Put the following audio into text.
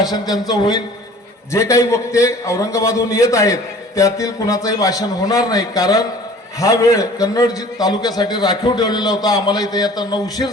भाषण त्यांचं होईल. जे काही वक्ते औरंगाबादहून येत आहेत त्यातील कुणाचंही भाषण होणार नाही, कारण हा वेळ कन्नड तालुक्यासाठी राखीव ठेवलेला होता. आम्हाला इथे येताना उशीर.